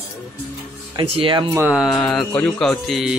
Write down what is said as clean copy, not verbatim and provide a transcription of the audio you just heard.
Anh chị em mà có nhu cầu thì.